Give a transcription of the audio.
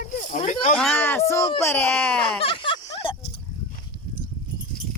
Super.